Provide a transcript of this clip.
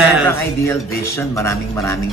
Siyempre, ang Ideal Vision, maraming maraming